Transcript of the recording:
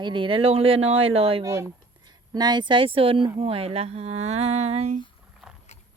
อีหลีได้ลงเรือน้อยลอยวน ในสายชนห้วยละหาย